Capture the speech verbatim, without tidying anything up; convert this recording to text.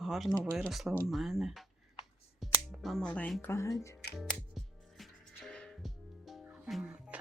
Гарно виросла у мене. Була маленька геть. От.